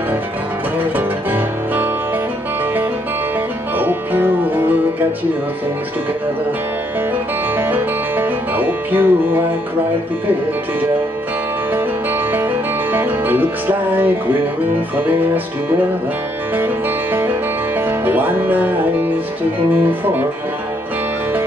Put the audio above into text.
Hope you got your things together. Hope you are quite prepared today. It looks like we're in for nasty weather. One eye is taken for an eye.